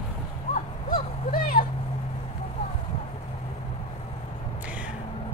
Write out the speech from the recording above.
Куда я?